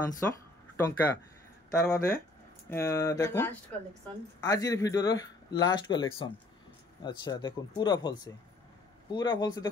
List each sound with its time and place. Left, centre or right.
0.2 s speech: centre